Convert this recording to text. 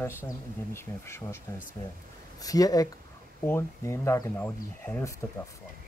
Rechnen, indem ich mir vorstelle, es wäre ein Viereck und nehme da genau die Hälfte davon.